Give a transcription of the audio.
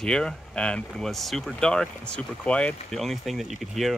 Here, and it was super dark and super quiet. The only thing that you could hear